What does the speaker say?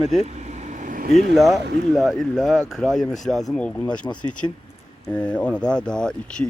İlla illa illa kırağı yemesi lazım olgunlaşması için. Ona da daha 2.